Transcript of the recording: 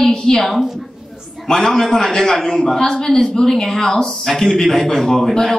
You hear Mwanaume yuko anajenga nyumba, husband is building a house, lakini bibi haiko involved. But a